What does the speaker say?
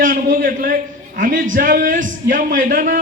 अनुभव घेतलाय. आम्ही ज्या वेळेस या मैदाना.